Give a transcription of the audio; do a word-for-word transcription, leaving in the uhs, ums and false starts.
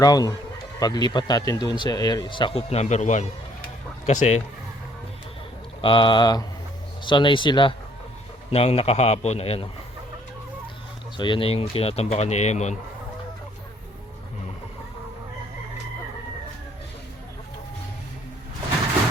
Brown. Paglipat natin doon sa area, sa coop number one. Kasi ah sanay sila ng nakahapon. Ayan oh. So yan na yung tinatambakan ni Emon. Hmm.